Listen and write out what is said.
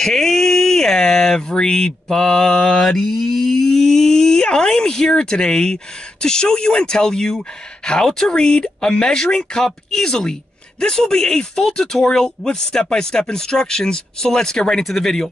Hey everybody, I'm here today to show you and tell you how to read a measuring cup easily. This will be a full tutorial with step-by-step instructions, so let's get right into the video.